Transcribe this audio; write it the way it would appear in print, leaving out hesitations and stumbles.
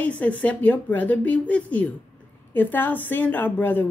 Except your brother be with you. If thou send our brother